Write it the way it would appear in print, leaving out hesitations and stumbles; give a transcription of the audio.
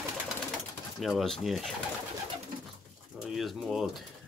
Miała znieść. No i jest młody.